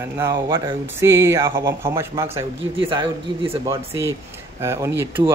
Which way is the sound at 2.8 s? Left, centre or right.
Right.